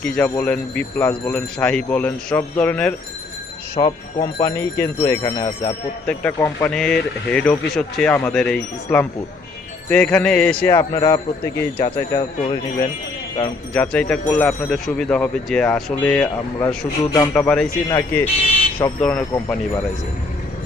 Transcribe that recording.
পাকিজা বলেন, B plus বলেন, শাহি বলেন, সব ধরনের সব কোম্পানি কিন্তু এখানে আছে। আর প্রত্যেকটা কোম্পানির হেড অফিস হচ্ছে আমাদের এই ইসলামপুর। তো এখানে এসে আপনারা প্রত্যেকেই যাচাইটা করে নেবেন, কারণ যাচাইটা করলে আপনাদের সুবিধা হবে যে আসলে আমরা শুধু দামটা বাড়াইছি নাকি সব ধরনের কোম্পানি বাড়াইছে।